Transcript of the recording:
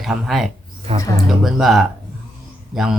ทำให้ ครับผม ยกเว้นว่า ยัง